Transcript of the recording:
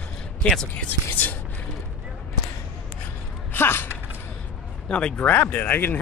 Cancel, cancel, cancel. Ha! Now they grabbed it. I didn't.